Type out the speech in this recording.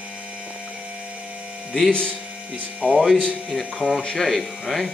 This is always in a cone shape, right?